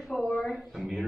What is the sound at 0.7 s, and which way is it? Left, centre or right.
Speech, centre.